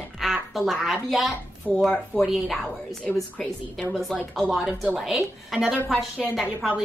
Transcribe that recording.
at the lab yet for 48 hours. It was crazy. There was like a lot of delay. Another question that you're probably